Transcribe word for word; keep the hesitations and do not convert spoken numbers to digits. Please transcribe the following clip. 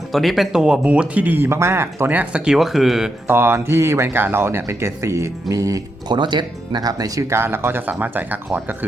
ตัวนี้เป็นตัว boost ที่ดีมาก ๆ ตัวเนี้ย skill ก็คือตอนที่ vanguard เราเนี่ยเป็นเกรดสี่มีโคโนเจ็ตนะครับในชื่อการ์ดแล้วก็จะสามารถจ่ายค่า cost ก็คือ